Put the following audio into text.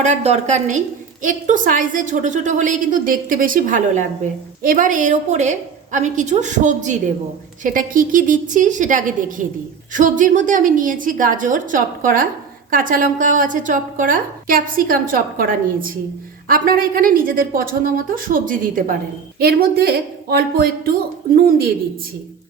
করার দরকার নেই, একটু সাইজে ছোট ছোট হলেই কিন্তু দেখতে বেশি ভালো লাগবে। এবার এর ওপরে আমি কিছু সবজি দেব, সেটা কি কি দিচ্ছি সেটা আগে দেখিয়ে দিই। সবজির মধ্যে আমি নিয়েছি গাজর চপ করা, কাঁচা লঙ্কাও আছে চপ করা, ক্যাপসিকাম চপ করা নিয়েছি। আপনারা এখানে নিজেদের পছন্দ মতো সবজি দিতে পারেন। এর মধ্যে অল্প একটু নুন দিয়ে দিচ্ছি।